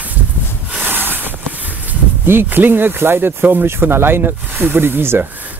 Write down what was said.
Die Klinge gleitet förmlich von alleine über die Wiese.